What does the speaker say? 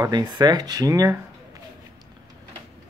Ordem certinha.